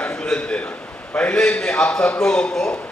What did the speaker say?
Assurance देना। पहले मैं आप सब लोगों को।